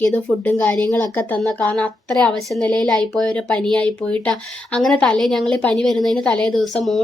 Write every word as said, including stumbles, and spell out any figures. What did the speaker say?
ചെയ്ത് ഫുഡും കാര്യങ്ങളൊക്കെ തന്ന. കാരണം അത്ര അവശ നിലയിലായിപ്പോയ ഒരു പനിയായി പോയിട്ടാണ്. അങ്ങനെ തലേ ഞങ്ങൾ പനി വരുന്നതിന് തലേ ദിവസം.